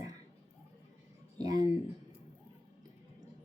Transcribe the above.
Yan.